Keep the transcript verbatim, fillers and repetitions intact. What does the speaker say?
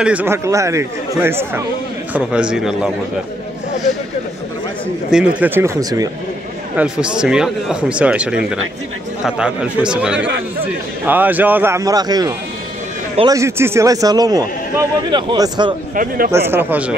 عليك، تبارك الله عليك، الله يسخر. خروفه زينة اللهم بارك. اثنين وثلاثين وخمسمية، ألف وستمية وخمسة وعشرين درهم، قطعه ب ألف وسبعمية. آه جا عمرها خيمة والله يجيب تيسي، الله يسهل الأمور. اللهم امين أخويا. الله يسخر، امين أخويا، الله يسخر أخويا.